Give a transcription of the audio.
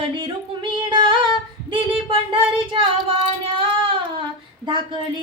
रुक्मिण दिली पंढरीच्या वाण्या, धाकली.